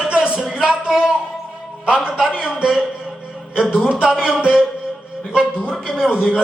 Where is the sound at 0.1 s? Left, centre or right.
Right.